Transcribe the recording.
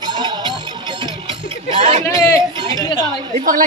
दीपकला.